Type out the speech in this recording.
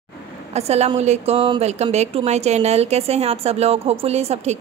अस्सलामुअलैकुम, welcome back to my channel. कैसे हैं आप सब लोग? होपफुली सब ठीक।